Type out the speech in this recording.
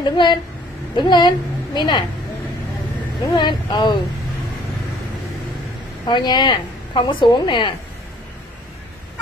Đứng lên, đứng lên, Min à. Đứng lên, ừ. Thôi nha, không có xuống nè.